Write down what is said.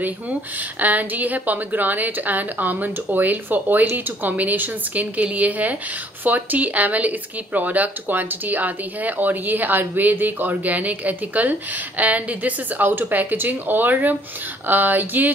रही हूँ। एंड ये है pomegranate and almond oil for oily to combination skin के लिए है। 40 ml इसकी प्रोडक्ट क्वांटिटी आती है और ये है ayurvedic, organic, ethical and this is outer packaging. और ये